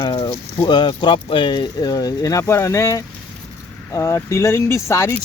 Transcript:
Crop એના પર અને ટીલરિંગ બી સારી.